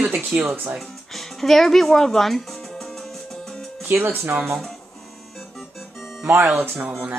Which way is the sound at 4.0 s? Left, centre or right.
Right.